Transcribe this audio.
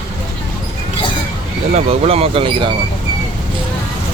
என்ன இவ்வளோ மக்கள் நிற்கிறாங்க?